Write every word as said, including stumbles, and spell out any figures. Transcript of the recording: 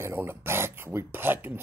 And on the back, we packing.